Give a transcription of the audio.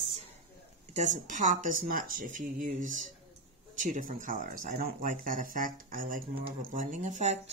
It doesn't pop as much if you use two different colors. I don't like that effect. I like more of a blending effect.